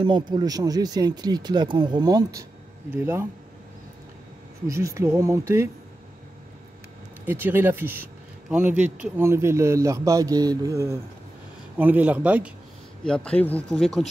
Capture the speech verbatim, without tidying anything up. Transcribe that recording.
Pour le changer, c'est un clic là qu'on remonte. Il est là. Il faut juste le remonter et tirer la fiche. Enlever, enlever l'airbag et le, enlever l'airbag et après vous pouvez continuer.